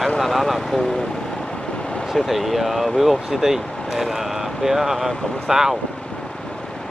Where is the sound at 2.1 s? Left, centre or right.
Centre.